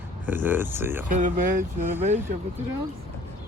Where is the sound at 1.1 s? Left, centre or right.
Right.